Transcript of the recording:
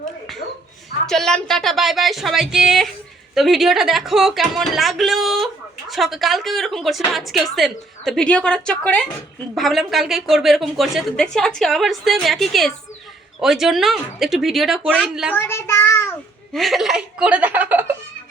চললাম, tata bye bye সবাইকে। তো ভিডিওটা দেখো কেমন লাগলো। কালকেও এরকম করছিল, আজকেও সেম। তো ভিডিও করার চক্করে ভাবলাম কালকেই করবে, এরকম করছে, তো দেখছি আজকে আবার সেম একই কেস। ওই জন্য একটু ভিডিওটা করেই নিলাম। করে দাও। লাইক করে দাও।